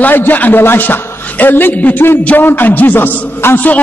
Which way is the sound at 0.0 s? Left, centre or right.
Left.